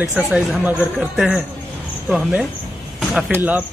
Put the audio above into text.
Exercise हम अगर करते हैं तो हमें काफ़ी लाभ।